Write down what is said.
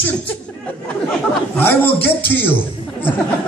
I will get to you.